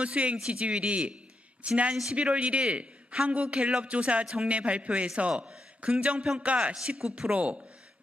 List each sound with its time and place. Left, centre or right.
0.0 s a man's voice: right
7.0 s speech: centre
7.3 s a man's voice: right